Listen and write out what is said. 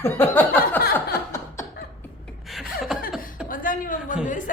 원장님은 뭐 늘.